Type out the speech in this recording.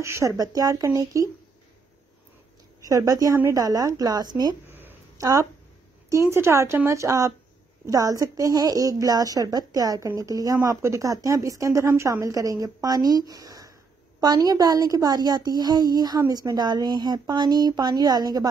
शरबत तैयार करने की। शरबत ये हमने डाला ग्लास में, आप 3 से 4 चम्मच आप डाल सकते हैं एक गिलास शरबत तैयार करने के लिए। हम आपको दिखाते हैं। अब इसके अंदर हम शामिल करेंगे पानी। पानी अब डालने की बारी आती है, ये हम इसमें डाल रहे हैं पानी। पानी डालने के बाद।